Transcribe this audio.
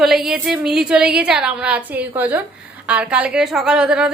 চলে গিয়েছে, মিলি চলে গিয়েছে, আর আমরা আছি এই কজন। আর কালকে সকাল হতে না হতে।